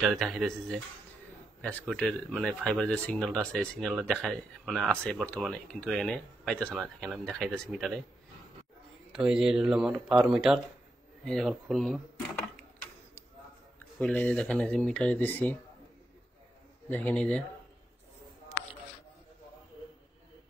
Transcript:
মিটারে দেখাইতেছে যে প্যাসকোটের মানে ফাইবার যে সিগন্যালটা আছে, এই সিগন্যালটা দেখায় মানে আছে বর্তমানে, কিন্তু এনে পাইতেছে না। দেখেন আমি দেখাইতেছি মিটারে। তো এই যে এটা হলো আমার পাওয়ার মিটার, এই যখন খুলবো, খুললে যে দেখেন এই যে মিটারে দিছি, দেখেন এই যে।